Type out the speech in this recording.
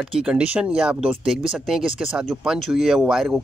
की कंडीशन, या आप दोस्त देख भी सकते हैं कि इसके साथ जो पंच हुई है वो वायर को।